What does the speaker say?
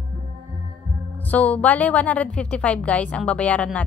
So, bale 155 guys ang babayaran natin.